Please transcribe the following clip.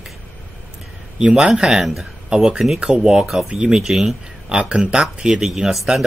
In one hand, our clinical work of imaging are conducted in a standard.